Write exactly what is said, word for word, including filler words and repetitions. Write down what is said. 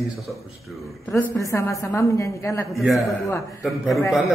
Sosok Gus Dur. Terus bersama-sama menyanyikan lagu Iya, tersebut. Wah, dan baru keren. Banget.